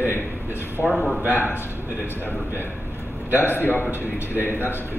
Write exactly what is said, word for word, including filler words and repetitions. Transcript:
Is far more vast than it's ever been. That's the opportunity today, and that's